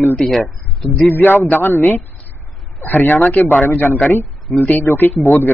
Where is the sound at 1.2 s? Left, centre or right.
Left.